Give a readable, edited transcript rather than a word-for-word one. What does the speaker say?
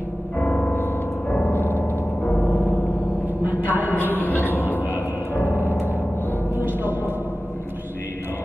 Ma talmente. Io sto. Sì, no.